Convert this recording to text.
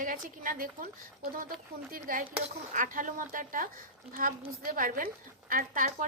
গেছে কিনা দেখুন। প্রথমত খুন্তির গায়ে কীরকম আঠালো মতো একটা ভাব বুঝতে পারবেন, আর তারপর।